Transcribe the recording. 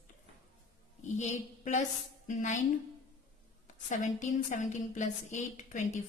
8 plus 9 17, 17 plus 8 24.